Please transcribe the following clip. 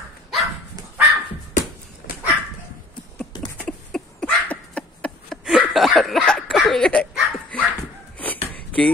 Caraca, moleque. Que